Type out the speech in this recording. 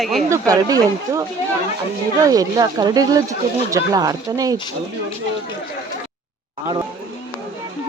ಒಂದು ಕರಡಿ ಅಂತೂ ಅಲ್ಲಿರೋ ಎಲ್ಲ ಕರಡಿಗಳ ಜೊತೆನೂ ಜಗಳ ಆಡ್ತಾನೇ ಇತ್ತು.